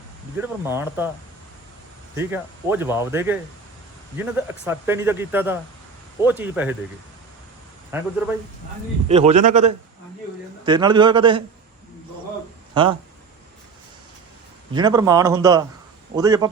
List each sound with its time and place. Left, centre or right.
0.3 s a man's voice: centre
2.1 s a man's voice: centre
7.9 s speech: centre
9.0 s a man's voice: centre
12.7 s speech: centre
14.7 s a man's voice: centre